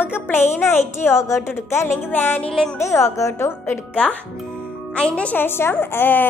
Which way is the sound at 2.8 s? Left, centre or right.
Left.